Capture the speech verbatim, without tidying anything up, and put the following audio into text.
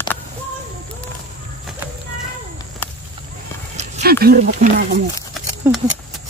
Ang rebok ni mama mo.